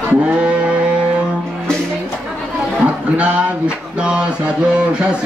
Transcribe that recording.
ఓం అగ్నా విష్ణో సజోష.